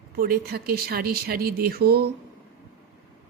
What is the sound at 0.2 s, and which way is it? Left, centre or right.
Speech, right.